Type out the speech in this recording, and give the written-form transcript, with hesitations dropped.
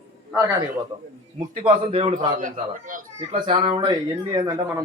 నరకానికి పోతాం. ముక్తి కోసం దేవుని ప్రార్థించాలి. ఇట్లా చాలా ఉన్నాయి. ఎన్ని ఏంటంటే మనం.